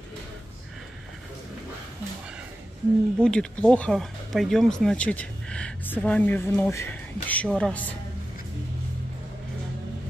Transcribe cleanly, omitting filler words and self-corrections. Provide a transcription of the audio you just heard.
Будет плохо, пойдем, значит, с вами вновь еще раз.